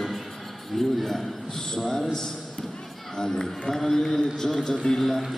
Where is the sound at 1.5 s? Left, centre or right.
Centre.